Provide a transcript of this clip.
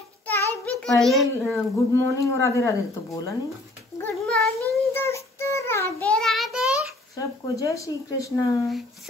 पहले good morning और राधे राधे तो बोला नहीं। गुड मॉर्निंग दोस्तों, राधे राधे। सबको जय श्री कृष्णा।